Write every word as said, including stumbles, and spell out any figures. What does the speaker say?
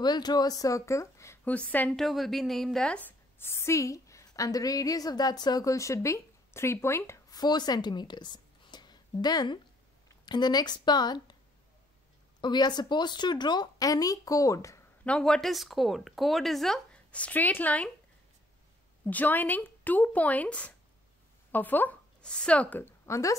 We'll draw a circle whose center will be named as C, and the radius of that circle should be three point four centimeters. Then in the next part, we are supposed to draw any chord. Now what is chord? Chord is a straight line joining two points of a circle on the